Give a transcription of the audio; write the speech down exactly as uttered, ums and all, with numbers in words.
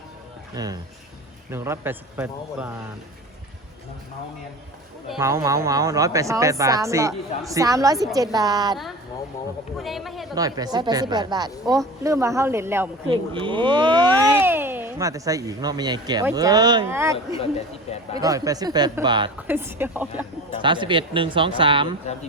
เออหนึ่งร้อยแปดสิบแปดบาทเหมาเหมาเหมาร้อยแปดสิบแปดบาทสี่สี่ สามร้อยสิบเจ็ดบาท ร้อยแปดสิบ ร้อยแปดสิบแปดบาท โอ้ลืมว่าเฮาเล่นแล้วเมื่อคืนโอ้ย มาแต่ใส่อีกเนาะไม่ใหญ่แก่ โอ้ย เอ้ย จ้า ร้อยแปดสิบแปดบาท คนเสียว สามสิบเอ็ดหนึ่งสองสาม